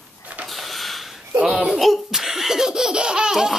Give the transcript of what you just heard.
Oh! Don't